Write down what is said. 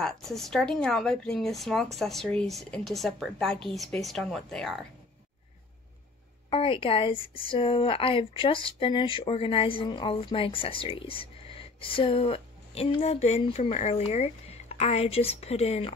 So starting out by putting the small accessories into separate baggies based on what they are. Alright guys, so I have just finished organizing all of my accessories. So in the bin from earlier, I just put in